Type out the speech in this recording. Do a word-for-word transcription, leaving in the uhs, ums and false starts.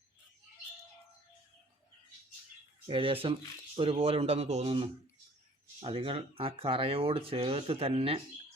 ഏകദേശം ഒരുപോലെ ഉണ്ടെന്ന് തോന്നുന്നു. അതുകൾ ആ കറയോട് ചേർത്ത് തന്നെ.